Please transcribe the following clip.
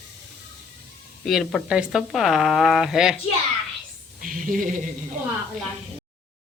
ಏನು ಪಟ್ಟಾಯಿಸ್ತಪ್ಪ ಹೇ.